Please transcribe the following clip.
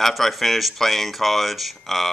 After I finished playing in college,